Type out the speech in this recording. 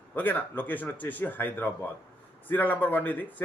ఓకేనా? లొకేషన్ వచ్చేసి Hyderabad. Serial number 1 ఇది.